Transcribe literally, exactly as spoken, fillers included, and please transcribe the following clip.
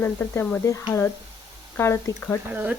नंतर त्यामध्ये हळद, काळं तिखट, हळद.